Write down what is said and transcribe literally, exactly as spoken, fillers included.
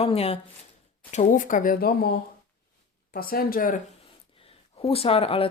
Mnie. Czołówka wiadomo, Passenger, Husar, ale.